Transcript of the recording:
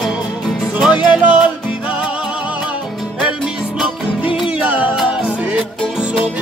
Soy el olvidado, el mismo que un día se puso de